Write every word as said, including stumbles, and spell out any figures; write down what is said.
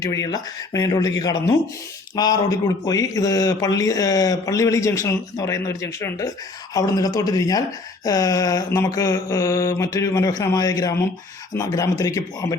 വഴിയുള്ള മെയിൻ റോഡിലേക്ക് കടന്നു. ആ റോഡിൽ കൂടി പോയി ഇത് പള്ളി പള്ളിവെളി ജംഗ്ഷൻ എന്ന് പറയുന്ന ഒരു ജംഗ്ഷനുണ്ട്. അവിടെ നിന്ന് ഇടത്തോട്ട് തിരിഞ്ഞാൽ നമുക്ക് മറ്റൊരു മനോഹരമായ ഗ്രാമം ഗ്രാമത്തിലേക്ക് പോകാൻ പറ്റും.